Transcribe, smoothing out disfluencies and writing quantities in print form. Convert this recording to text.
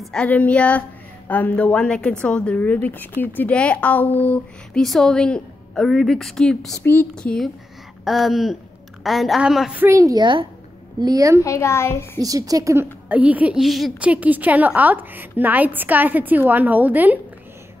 It's Adam here, the one that can solve the Rubik's Cube. Today I will be solving a Rubik's Cube speed cube, and I have my friend here, Liam. Hey guys. You should check him. You should check his channel out, Night Sky 31 Holden.